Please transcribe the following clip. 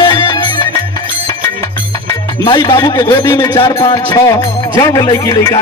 माई बाबू के गोदी में 4 5 6 जब लड़की लड़का।